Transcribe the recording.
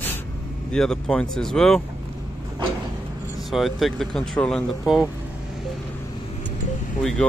The other points as well. So I take the controller and the pole. We go.